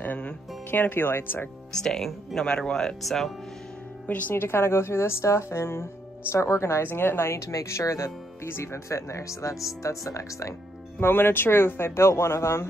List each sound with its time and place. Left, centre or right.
0.7 s speech: left
1.7 s speech: centre
4.1 s speech: left
4.4 s speech: left
6.8 s speech: left
7.3 s speech: left
11.0 s speech: left